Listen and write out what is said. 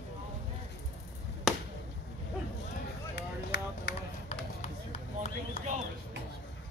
Come on, let's go.